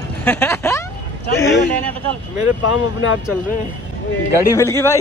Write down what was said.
चल मेरे को लेने तो चल। मेरे पाँव अपने आप चल रहे हैं। गाड़ी मिल गई भाई।